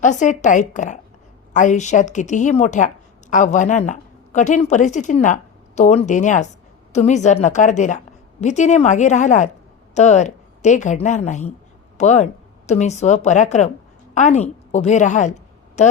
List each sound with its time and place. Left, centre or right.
0.0 s a woman's voice: left